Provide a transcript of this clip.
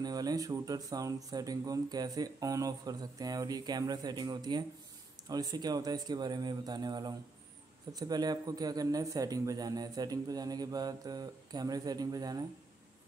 वाले हैं shooter sound setting को हम कैसे ऑन ऑफ कर सकते हैं, और ये कैमरा सेटिंग होती है और इससे क्या होता है इसके बारे में बताने वाला हूँ। सबसे पहले आपको क्या करना है, सेटिंग पे जाना है। सेटिंग पे जाने के बाद कैमरे सेटिंग पे जाना है।